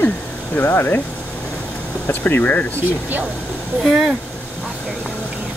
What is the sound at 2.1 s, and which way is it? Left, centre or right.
Speech, left.